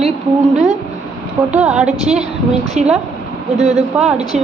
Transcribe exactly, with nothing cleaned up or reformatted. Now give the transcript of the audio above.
பூண்டு போட்டு அடித்து மிக்சியில் வெது வெதுப்பாக அடித்து.